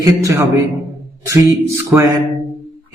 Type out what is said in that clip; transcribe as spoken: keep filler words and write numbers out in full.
ক্ষেত্রে হবে three square.